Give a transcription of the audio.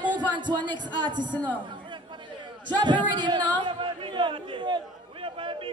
Move on to our next artist, you know. Drop a rhythm now.